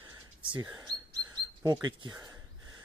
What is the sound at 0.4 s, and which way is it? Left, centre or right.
Speech, centre.